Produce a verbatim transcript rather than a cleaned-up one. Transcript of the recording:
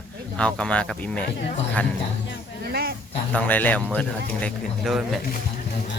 เฮาก็มากับอีแม่คัน ต้องได้แล้วเมิดเฮาจึงได้ขึ้นโดยแม่.